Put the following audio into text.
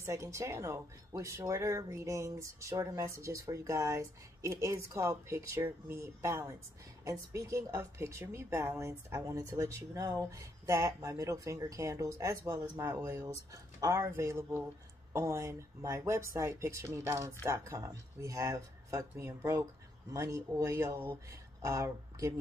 Second channel with shorter readings, shorter messages for you guys. It is called Picture Me Balanced. And speaking of Picture Me Balanced, I wanted to let you know that my middle finger candles as well as my oils are available on my website, picturemebalanced.com. We have Fuck Being Broke, Money Oil, Give Me